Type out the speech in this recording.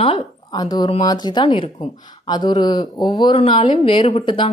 அது ஒரு மாதிரி தான் இருக்கும். அது ஒரு ஒவ்வொரு நாளும் வேறுபட்டு தான்.